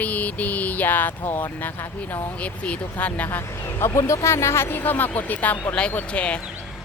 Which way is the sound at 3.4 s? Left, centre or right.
Left.